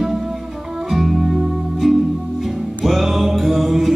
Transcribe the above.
Welcome.